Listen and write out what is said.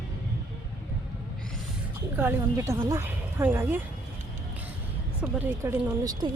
ಗಾಳಿ ಬಂದ್ಬಿಟ್ಟದಲ್ಲ, ಹಾಗಾಗಿ. ಸೊ ಬರ್ರಿ, ಈ ಕಡೆಯಿಂದ ಒಂದಿಷ್ಟು.